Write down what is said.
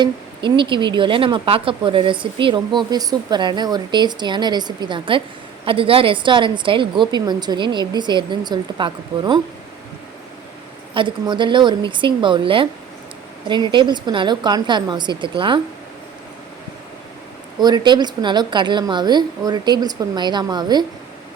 இன்றைக்கி வீடியோவில் நம்ம பார்க்க போகிற ரெசிபி ரொம்பவுமே சூப்பரான ஒரு டேஸ்டியான ரெசிபி தாங்க. அதுதான் ரெஸ்டாரண்ட் ஸ்டைல் கோபி மஞ்சூரியன் எப்படி செய்கிறதுன்னு சொல்லிட்டு பார்க்க போகிறோம். அதுக்கு முதல்ல ஒரு மிக்சிங் பவுலில் 2 டேபிள் ஸ்பூன் அளவு கார்ன்ஃப்ளவர் மாவு சேர்த்துக்கலாம். 1 டேபிள் ஸ்பூன் அளவு கடலை மாவு, 1 டேபிள் ஸ்பூன் மைதா மாவு,